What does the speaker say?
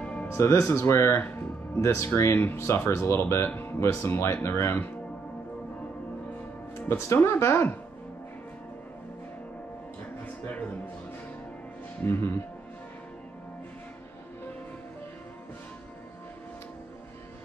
So this is where this screen suffers a little bit with some light in the room, but still not bad. Yeah, that's better than it was. Mm-hmm.